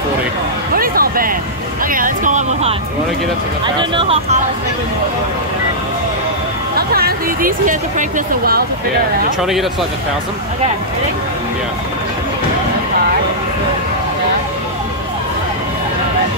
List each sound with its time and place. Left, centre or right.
0.7 s music: right
1.9 s speech: right
6.9 s speech: right
9.4 s speech: centre